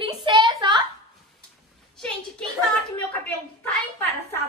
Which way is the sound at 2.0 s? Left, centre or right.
Centre.